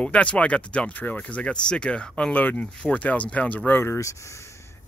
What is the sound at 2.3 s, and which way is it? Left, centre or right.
Speech, left.